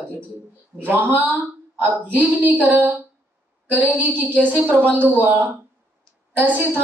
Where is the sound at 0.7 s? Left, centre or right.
Right.